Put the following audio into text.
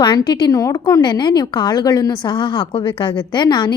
Quantity ನೋಡಿಕೊಂಡೇ ನೀವು ಕಾಳುಗಳನ್ನು ಸಹ ಹಾಕೋಬೇಕಾಗತ್ತೆ. ನಾನು.